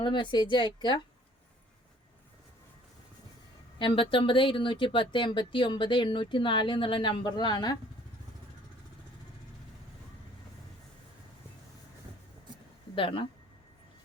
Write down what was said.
നിങ്ങൾ മെസ്സേജ് അയക്കുക. 8921089804 എന്നുള്ള നമ്പറിലാണ്. ഇതാണ്.